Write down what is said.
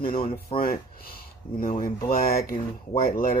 On the front, you know, in black and white letters.